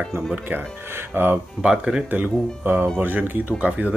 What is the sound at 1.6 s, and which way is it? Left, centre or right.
Speech, centre.